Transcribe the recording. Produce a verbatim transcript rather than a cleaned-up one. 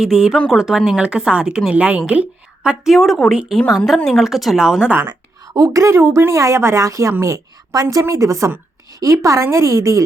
ഈ ദീപം കൊളുത്തുവാൻ നിങ്ങൾക്ക് സാധിക്കുന്നില്ല എങ്കിൽ ഭക്തിയോടുകൂടി ഈ മന്ത്രം നിങ്ങൾക്ക് ചൊല്ലാവുന്നതാണ്. ഉഗ്രരൂപിണിയായ വരാഹി അമ്മയെ പഞ്ചമി ദിവസം ഈ പറഞ്ഞ രീതിയിൽ.